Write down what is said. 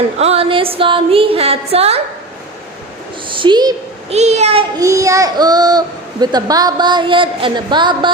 And on his farm he had some sheep, E-I-E-I-O, with a baba here and a baba.